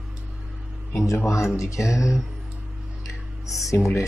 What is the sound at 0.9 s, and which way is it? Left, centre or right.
Speech, left.